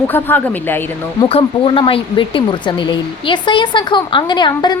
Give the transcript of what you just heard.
മുഖഭാഗമില്ലായിരുന്നു. മുഖം പൂർണ്ണമായും വെട്ടിമുറിച്ച നിലയിൽ. SI സംഘവും അങ്ങനെ അമ്പരന്ന്.